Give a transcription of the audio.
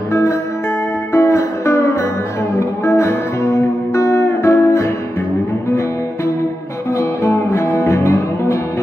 (no speech)